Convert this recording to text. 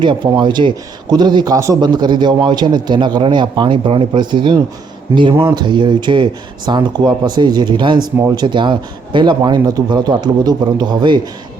આપવામાં આવે છે. કુદરતી કાસો બંધ કરી દેવામાં આવે છે અને તેના કારણે આ પાણી ભરાવાની પરિસ્થિતિનું નિર્માણ થઈ રહ્યું છે. સાંઢકુવા પાસે જે રિલાયન્સ મોલ છે, ત્યાં પહેલાં પાણી નહોતું ભરાતું આટલું બધું, પરંતુ હવે.